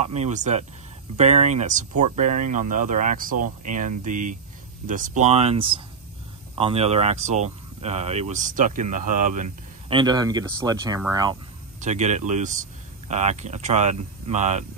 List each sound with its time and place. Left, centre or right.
0.0 s speech: centre